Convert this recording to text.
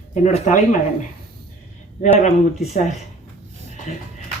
என்னோட தலைமகன் வேலராமமூர்த்தி சார்.